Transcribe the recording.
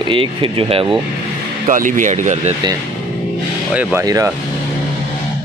एक फिर जो है वो काली भी ऐड कर देते हैं। ओए बाहिरा।